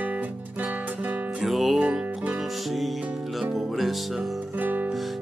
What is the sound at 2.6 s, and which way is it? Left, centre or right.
Music, centre.